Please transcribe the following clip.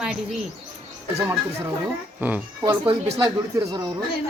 ಮಾಡಿರಿ. ಕೆಲಸ ಮಾಡ್ತಾರೆ ಸರ್ ಅವರು. ಹೊಲಕ್ಕೆ ಹೋಗಿ ಬಿಸಿಲಾಗಿ ದುಡಿತೀರಿ ಸರ್ ಅವರು.